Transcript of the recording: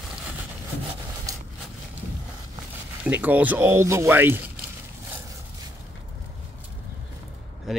And it goes all the way. And